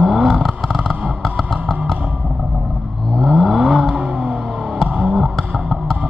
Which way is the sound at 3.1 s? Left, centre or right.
Centre.